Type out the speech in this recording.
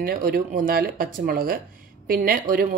പിന്നെ ഒരു 3-4 പച്ചമുളക്, പിന്നെ ഒരു